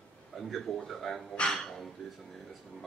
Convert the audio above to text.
Angebote einholen und dies und jenes. Man